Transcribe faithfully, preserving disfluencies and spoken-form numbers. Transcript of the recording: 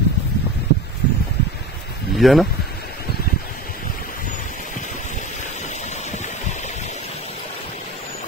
Yan o.